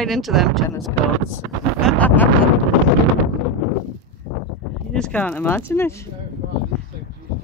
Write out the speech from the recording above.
Right into them tennis courts. You just can't imagine it.